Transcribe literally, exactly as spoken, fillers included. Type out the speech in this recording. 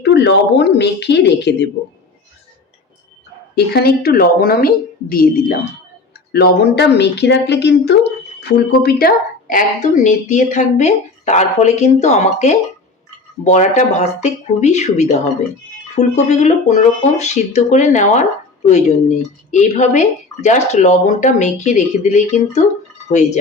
একটু লবণ মেখে রেখে দেব। এখানে একটু লবণ আমি দিয়ে দিলাম। লবণটা মেখে রাখলে কিন্তু ফুলকপিটা একদম নেতিয়ে থাকবে, তার ফলে কিন্তু আমাকে বড়াটা ভাজতে খুবই সুবিধা হবে। ফুলকপিগুলো কোনো রকম সিদ্ধ করে নেওয়ার প্রয়োজন নেই, এইভাবে জাস্ট লবণটা মেখে রেখে দিলেই কিন্তু হয়ে যাবে।